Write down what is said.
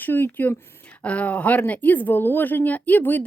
Гарне і зволоження, і